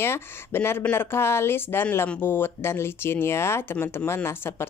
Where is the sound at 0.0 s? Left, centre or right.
Left.